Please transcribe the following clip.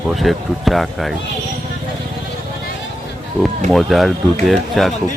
বসে একটু চা খাই। খুব মজার দুধের চা, খুব।